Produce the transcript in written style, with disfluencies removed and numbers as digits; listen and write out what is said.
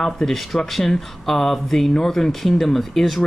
The destruction of the northern kingdom of Israel.